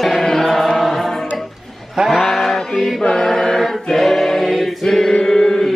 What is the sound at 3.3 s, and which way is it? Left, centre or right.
Chant, centre.